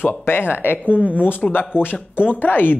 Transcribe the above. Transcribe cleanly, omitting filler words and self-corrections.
Sua perna é com o músculo da coxa contraído.